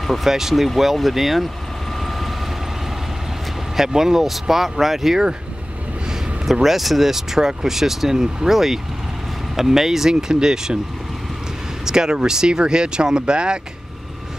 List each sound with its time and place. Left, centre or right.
0.0 s speech: centre
2.0 s vehicle: centre
3.7 s speech: centre
6.4 s speech: centre
11.8 s speech: centre